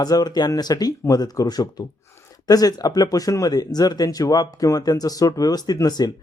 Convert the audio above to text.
माजावरती आणण्यासाठी मदत करू शकतो. तसेच आपल्या पशूंमध्ये जर त्यांची वाफ किंवा त्यांचा सोट व्यवस्थित नसेल.